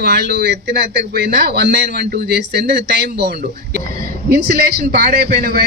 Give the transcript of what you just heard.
వాళ్ళు ఎత్తిన ఎత్తకపోయినా 1912 చేస్తే అది time bound. Insulation పాడైపోయిన.